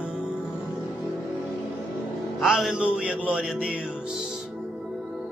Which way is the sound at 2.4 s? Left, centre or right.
Centre.